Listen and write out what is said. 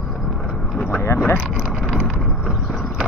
Lumayan ya.